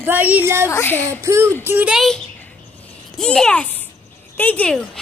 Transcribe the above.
Everybody loves the Pou, do they? Yes, they do.